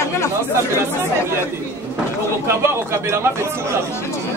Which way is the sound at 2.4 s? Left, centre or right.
Right.